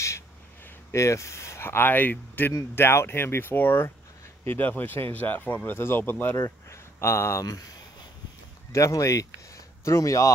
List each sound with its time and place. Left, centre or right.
0.7 s speech: left
6.3 s speech: left
8.7 s speech: left